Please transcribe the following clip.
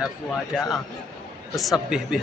أفواجا فسبح.